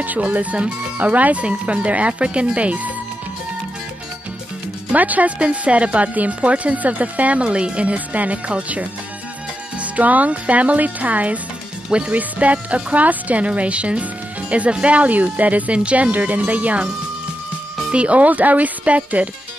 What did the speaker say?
Spiritualism arising from their African base. Much has been said about the importance of the family in Hispanic culture. Strong family ties with respect across generations is a value that is engendered in the young. The old are respected.